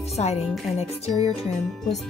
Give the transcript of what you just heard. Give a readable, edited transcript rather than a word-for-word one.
Siding and exterior trim was